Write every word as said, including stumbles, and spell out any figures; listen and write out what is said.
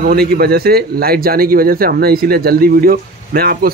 होने की वजह से, लाइट जाने की वजह से हमने इसीलिए जल्दी वीडियो मैं आपको।